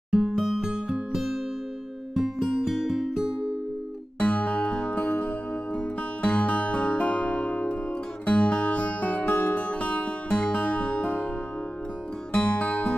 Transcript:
(no speech)